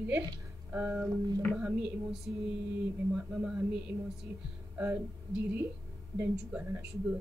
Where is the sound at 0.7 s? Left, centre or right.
Right.